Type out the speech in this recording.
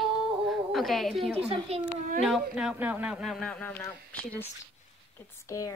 Okay, if you do something wrong? No, no, no, no, no, no, no, no. She just gets scared.